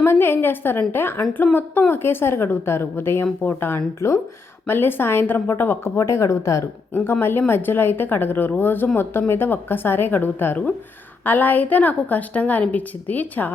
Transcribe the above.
కొంతమంది ఏం చేస్తారంటే అంట్లు మొత్తం ఒకేసారి కడుగుతారు. ఉదయం పూట అంట్లు, మళ్ళీ సాయంత్రం పూట ఒక్క పూటే కడుగుతారు. ఇంకా మళ్ళీ మధ్యలో అయితే కడగరు. రోజు మొత్తం మీద ఒక్కసారే కడుగుతారు. అలా అయితే నాకు కష్టంగా అనిపించింది.